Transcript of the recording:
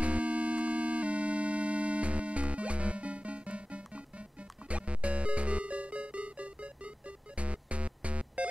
(no speech)